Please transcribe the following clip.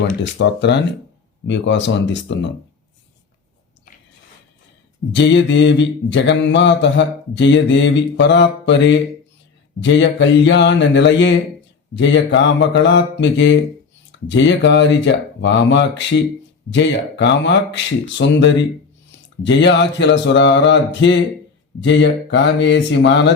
వంటి స్తోత్రాన్ని మీకోసం అందిస్తున్నాం. జయదేవి జగన్మాత జయదేవి పరాత్పరే జయ కళ్యాణ నిలయే జయ కామకళాత్మికే జయకారి చ వామాక్షి జయ కామాక్షి సుందరి జయాఖిల సురారాధ్యే జయ కామేశి.